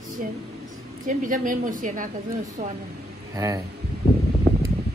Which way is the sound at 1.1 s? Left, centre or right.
Right.